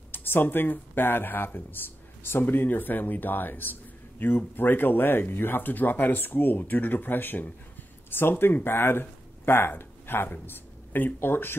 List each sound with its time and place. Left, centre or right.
0.1 s speech: left